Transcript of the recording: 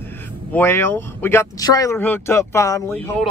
Well, we got the trailer hooked up finally. Hold